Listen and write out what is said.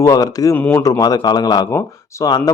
உருவாகிறதுக்கு 3 மாத காலங்கள் ஆகும். ஸோ அந்த